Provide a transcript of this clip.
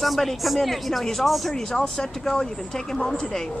Somebody come in, you know, he's altered, he's all set to go, you can take him home today.